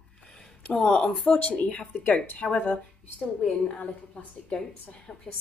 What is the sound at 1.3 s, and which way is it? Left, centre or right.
A woman's voice, left.